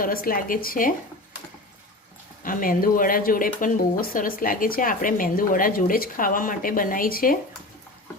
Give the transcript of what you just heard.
સરસ લાગે છે. આ મેંદુવડા જોડે પણ બહુ જ સરસ લાગે છે. આપણે મેંદુવડા જોડે જ ખાવા માટે બનાવી છે.